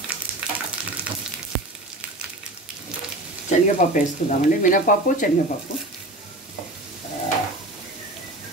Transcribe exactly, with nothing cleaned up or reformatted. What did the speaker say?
శనగపప్పు వేసుకుందామండి. మినపప్పు, శనగపప్పు.